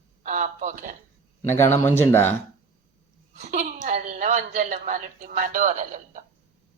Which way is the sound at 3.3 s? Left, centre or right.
Right.